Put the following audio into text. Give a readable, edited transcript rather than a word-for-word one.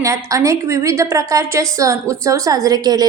अनेक विविध प्रकारचे सण उत्सव साजरे केले.